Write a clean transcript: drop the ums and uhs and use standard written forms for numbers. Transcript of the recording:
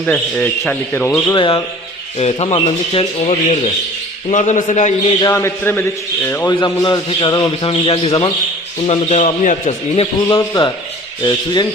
Kellikleri olurdu veya tamamen de kel olabilirdi. Bunlarda mesela iğneyi devam ettiremedik. O yüzden bunlara da tekrardan o vitamin geldiği zaman bunların da devamını yapacağız. İğne kullanıp da tüylerin